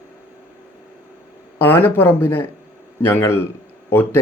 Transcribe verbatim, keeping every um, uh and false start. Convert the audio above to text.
ആനപ്പറമ്പിനെ ഞങ്ങൾ ഒറ്റ.